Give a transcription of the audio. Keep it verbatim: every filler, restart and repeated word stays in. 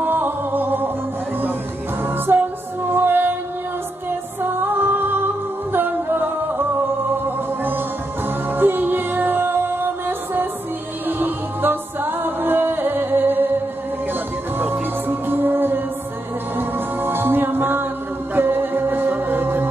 Son sueños que son dolor. Y yo necesito saber si quieres ser mi amante.